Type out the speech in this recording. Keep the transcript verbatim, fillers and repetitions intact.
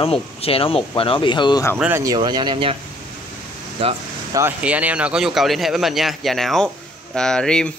Nó mục, xe nó mục và nó bị hư hỏng rất là nhiều rồi nha anh em nha. Đó. Rồi thì anh em nào có nhu cầu liên hệ với mình nha. Dàn áo, à, rim.